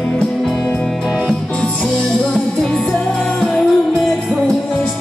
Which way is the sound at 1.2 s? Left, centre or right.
Centre.